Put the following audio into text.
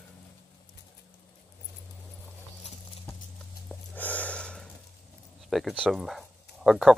It's making some uncomfortable.